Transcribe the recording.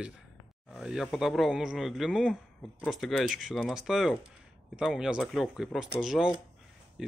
Я подобрал нужную длину, вот просто гаечку сюда наставил, и там у меня заклепка, и просто сжал, и